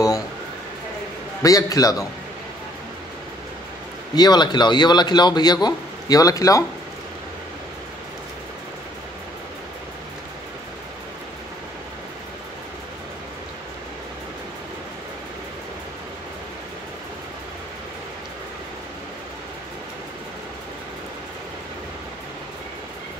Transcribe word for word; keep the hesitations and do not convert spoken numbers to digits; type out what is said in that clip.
भैया खिला दो, ये वाला खिलाओ, ये वाला खिलाओ भैया को, ये वाला खिलाओ।